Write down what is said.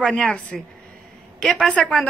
Bañarse. ¿Qué pasa cuando